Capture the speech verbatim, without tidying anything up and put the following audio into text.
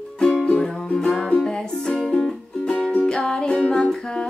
Put on my best suit, got in my car.